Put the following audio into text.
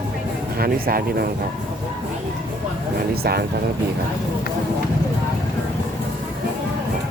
อาหารอีสานพี่น้องครับ อาหารอีสานครับทั้งปีครับ